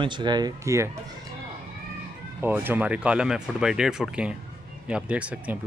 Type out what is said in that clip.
Inch की है और जो हमारे कॉलम है foot by 1.5 foot के हैं, ये आप देख सकते हैं।